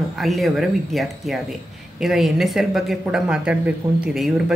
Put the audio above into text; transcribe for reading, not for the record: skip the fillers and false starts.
ಅಲ್ಲಿ ಅವರ ವಿದ್ಯಾರ್ಥಿಯಾದೆ. ಈಗ NSL ಬಗ್ಗೆ ಕೂಡ ಮಾತಾಡಬೇಕು ಅಂತಿದೆ. ಇವ್ರ ಬಗ್ಗೆ.